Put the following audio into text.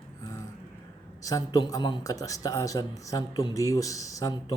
Santong Amang Kataas-taasan, Santong Diyos, Santong.